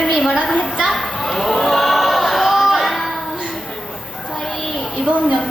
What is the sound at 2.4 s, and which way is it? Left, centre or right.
Music, centre.